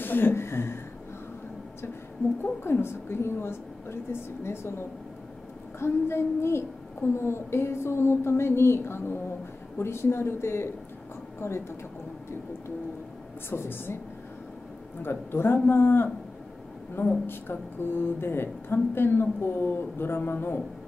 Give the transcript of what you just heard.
じゃあもう今回の作品はあれですよね、その完全にこの映像のためにオリジナルで書かれた脚本っていうことですよね。そうです。なんかドラマの企画で短編のこうドラマの。